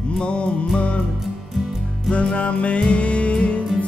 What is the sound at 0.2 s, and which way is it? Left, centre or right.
Music, left.